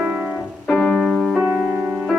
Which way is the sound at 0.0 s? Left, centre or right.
Right.